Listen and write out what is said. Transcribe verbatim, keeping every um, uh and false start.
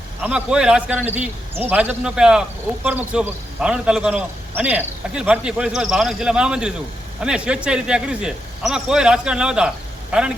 આમાં કોઈ રાજકારણ નથી. હું ભાજપનો પ- ઉપપ્રમુખ છું ભાવનગર તાલુકાનો અને અખિલ ભારતીય કોળી સમાજ ભાવનગર જિલ્લા મહામંત્રી છું. અમે સ્વેચ્છા રીતે આ કર્યું છે. આમાં કોઈ રાજકારણ ન હતા, કારણ.